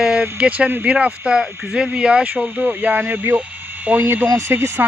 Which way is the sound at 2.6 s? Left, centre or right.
Right.